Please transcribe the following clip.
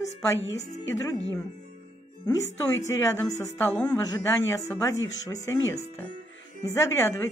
Поесть и другим. Не стойте рядом со столом в ожидании освободившегося места. Не заглядывайте.